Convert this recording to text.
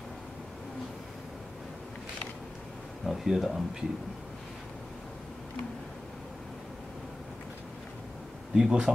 Now here the armpit. Do you go